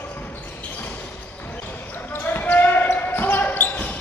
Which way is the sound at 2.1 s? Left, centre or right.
Left.